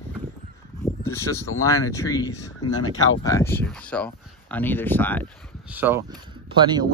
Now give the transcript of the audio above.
There's just a line of trees and then a cow pasture, so on either side. So plenty of